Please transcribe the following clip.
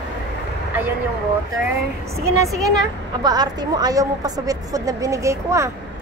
Ayun yung water. Sige na, sige na. Aba, arte mo, ayaw mo pa sa wet food na binigay ko ah.